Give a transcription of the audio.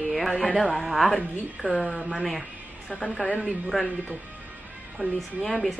Kalian adalah pergi ke mana ya? Misalkan kalian liburan gitu, kondisinya biasanya.